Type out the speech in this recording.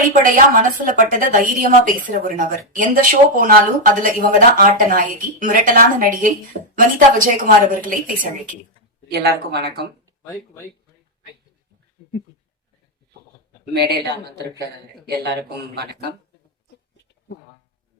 வெளிப்படையா மனசுல பட்டதை தைரியமா பேசுற ஒரு நபர். எந்த ஷோ போனாலும் அதுல இவங்க தான் ஆட்ட நாயகி, மிரட்டலான நடிகை வனிதா விஜயகுமார் அவர்களை பேச அழைக்கிறேன். எல்லாருக்கும் வணக்கம். மேடையில அமர்ந்திருக்க எல்லாருக்கும் வணக்கம்.